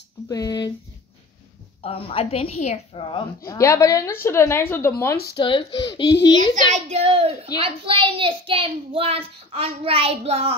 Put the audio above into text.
Stupid. I've been here for all time. Yeah, but you're not sure the names of the monsters. Yes, I do. I played this game once on Roblox.